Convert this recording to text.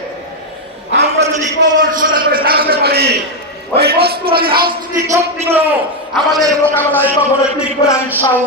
আমরা যদি কোমর সোজা করে দাঁড়াতে পারি, ওই বস্তুবাদী রাজনৈতিক শক্তিগুলো আমাদের মোকাবেলায় কখনো টিকবে না ইনশাআল্লাহ।